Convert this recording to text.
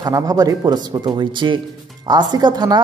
ଥାନା ଭାବରେ ପୁରସ୍କୃତ ହୋଇଛି। ଆସିକା ଥାନା।